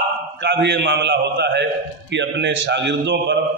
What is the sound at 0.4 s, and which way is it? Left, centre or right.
A man's voice, right.